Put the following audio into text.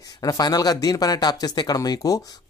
and ఫైనల్గా దీనిపైన tap చేస్తే ఇక్కడ మీకు